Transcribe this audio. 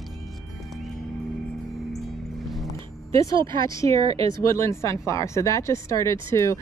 This whole patch here is woodland sunflower. So that just started to